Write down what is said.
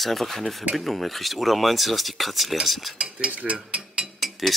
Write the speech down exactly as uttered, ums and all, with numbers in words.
Einfach keine Verbindung mehr kriegt. Oder meinst du, dass die Kats leer sind? Der ist leer. Der ist